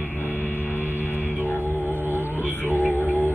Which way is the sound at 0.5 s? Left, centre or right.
Left.